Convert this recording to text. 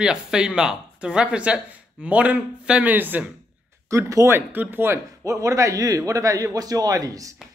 Be a female to represent modern feminism. Good point, good point. What about you? What about you? What's your ideas?